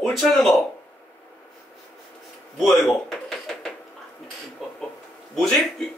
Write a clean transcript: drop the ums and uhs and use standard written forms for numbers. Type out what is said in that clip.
옳지 않은 거. 뭐야 이거? 뭐지?